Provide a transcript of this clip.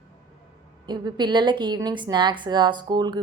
ఇవి పిల్లలకి ఈవినింగ్ స్నాక్స్గా స్కూల్కి.